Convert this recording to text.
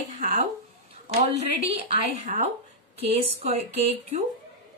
Already I have k square, k cube.